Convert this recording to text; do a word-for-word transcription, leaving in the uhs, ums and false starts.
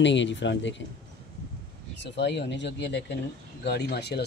नहीं है जी फ्रंट देखें, सफाई होने जोगी है, लेकिन गाड़ी माशाल्लाह।